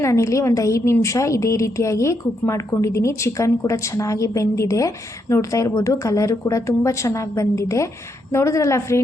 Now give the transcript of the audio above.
ನಾನಿಲ್ಲಿ ಒಂದು 5 ನಿಮಿಷ ಇದೇ ರೀತಿಯಾಗಿ ಕುಕ್ ಮಾಡ್ಕೊಂಡಿದ್ದೀನಿ. ಚಿಕನ್ ಕೂಡ ಚೆನ್ನಾಗಿ ಬೆಂದಿದೆ, ನೋಡ್ತಾ ಇರ್ಬೋದು. ಕಲರು ಕೂಡ ತುಂಬ ಚೆನ್ನಾಗಿ ಬಂದಿದೆ. ನೋಡಿದ್ರಲ್ಲ ಫ್ರೆಂಡ್ಸ್.